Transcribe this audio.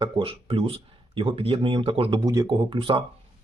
Також плюс. Його під'єднуємо також до будь-якого плюса.